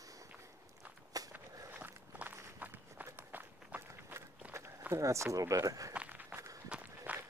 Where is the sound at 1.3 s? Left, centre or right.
Right.